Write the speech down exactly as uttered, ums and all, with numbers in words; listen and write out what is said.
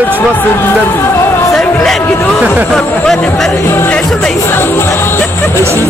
Şubat Sevgililer Günü. Sevgililer günü. Ben, ben eşim de İstanbul'da. Eşiniz.